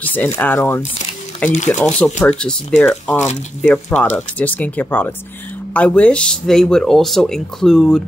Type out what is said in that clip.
In add-ons, and you can also purchase their products, their skincare products. I wish they would also include